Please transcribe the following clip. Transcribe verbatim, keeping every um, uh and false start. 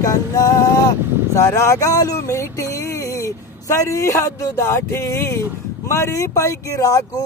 కన్నా సరాగాలు మీటి సరిహద్దు దాటి మరీ పైకి రాకు.